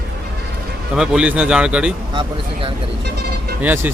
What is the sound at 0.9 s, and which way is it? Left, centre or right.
Speech, centre.